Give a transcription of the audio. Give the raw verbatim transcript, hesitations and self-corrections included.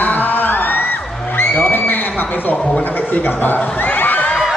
เดี๋ยวให้แม่ขับไปส่งผมนั่งแท็กซี่กลับบ้าน